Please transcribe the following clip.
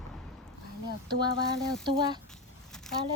ว่าแล้วตัว ว่าแล้วตัว ว่าแล้